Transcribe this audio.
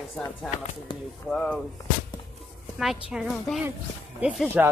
Sometime I some new clothes. My channel, Dad. This is.